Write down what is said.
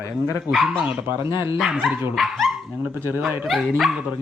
ഭയങ്കര കുശുമ്പാണ് കേട്ടോ, പറഞ്ഞാൽ എല്ലാം അനുസരിച്ചോളൂ. ഞങ്ങളിപ്പോൾ ചെറുതായിട്ട് ട്രെയിനിങ് ഒക്കെ തുടങ്ങി.